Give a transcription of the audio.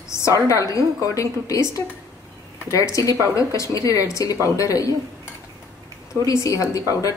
Salt डाल रही हूँ according to taste. Red chilli powder, Kashmiri red chilli powder है ये। थोड़ी सी हल्दी पाउडर।